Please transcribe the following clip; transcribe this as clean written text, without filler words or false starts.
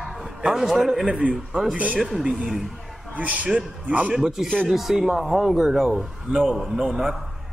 I understand on an interview, you shouldn't be eating. You should. But you said you see my hunger though. No, not.